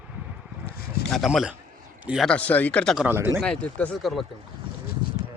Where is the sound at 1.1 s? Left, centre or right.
Centre.